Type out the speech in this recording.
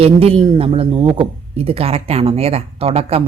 എൻഡിൽ നിന്ന് നമ്മൾ നോക്കും ഇത് കറക്റ്റാണോ, ഏതാ തുടക്കം.